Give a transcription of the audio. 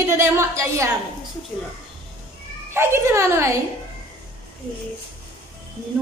Gite ɗe moƴƴa yiyaama. Hey, gite ma no wayi?